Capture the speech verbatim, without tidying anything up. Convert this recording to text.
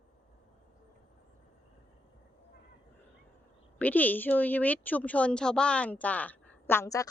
วิถีชีวิตชุมชนชาวบ้านจ้ะ หลังจาก